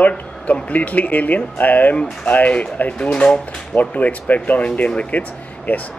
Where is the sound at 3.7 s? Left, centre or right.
Left.